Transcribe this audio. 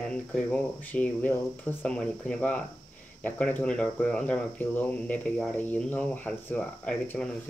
그리고 she will put some money, 그녀가 약간의 돈을 넣을 거예요. Under my pillow, 내 베개 아래. You know, Hans, 알겠지만 한스.